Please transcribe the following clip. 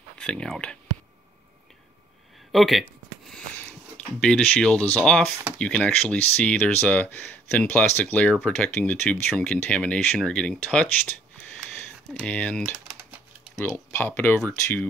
Thing out. Okay. BetaShield is off. You can actually see there's a thin plastic layer protecting the tubes from contamination or getting touched. And we'll pop it over to